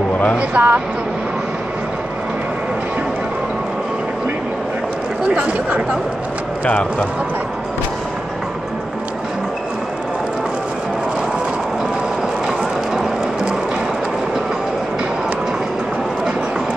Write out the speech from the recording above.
Ora. Esatto. Contanti o carta? Carta. Ok.